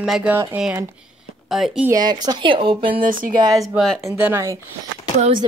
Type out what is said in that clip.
Mega and EX. I opened this, you guys, and then I closed it.